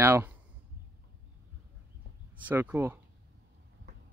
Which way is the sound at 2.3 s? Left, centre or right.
Centre.